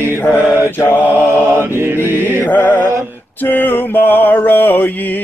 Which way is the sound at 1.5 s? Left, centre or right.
Right.